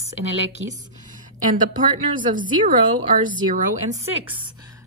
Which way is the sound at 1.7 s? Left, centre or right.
Right.